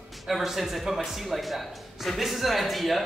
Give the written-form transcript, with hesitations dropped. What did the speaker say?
Ever since I put my seat like that. So this is an idea.